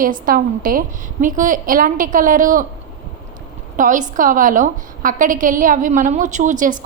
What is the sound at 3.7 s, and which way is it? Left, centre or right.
A woman's voice, right.